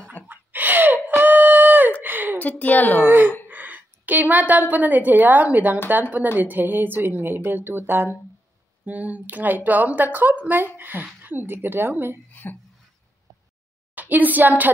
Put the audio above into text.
Chutia law. Keimah tan pawn a ni thei a, midang tan pawn a ni thei hei chu inngaihbel tu tan. Ka ngaihtuah awm ta khawp mai. Dik riau mai. Insiam that.